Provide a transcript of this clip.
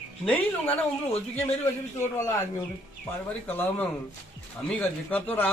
नहीं लूंगा ना, उम्र हो चुकी है मेरी, वैसे भी चोट वाला आदमी हूँ, पारिवारिक कलह में हूँ, हम ही कर तो रहा।